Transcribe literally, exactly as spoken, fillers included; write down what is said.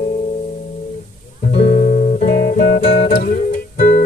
(no speech)